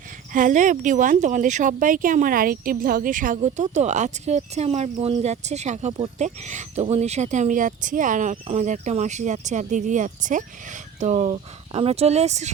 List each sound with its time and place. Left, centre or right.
0.3 s speech: right